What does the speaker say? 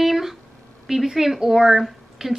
BB cream or